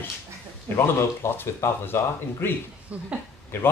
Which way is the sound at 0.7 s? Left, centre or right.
Left.